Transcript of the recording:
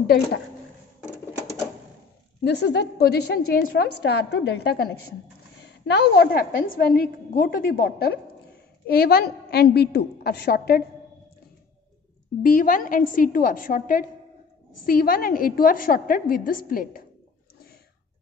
Delta. This is the position change from star to delta connection. Now what happens when we go to the bottom, A1 and B2 are shorted, B1 and C2 are shorted, C1 and A2 are shorted with this plate.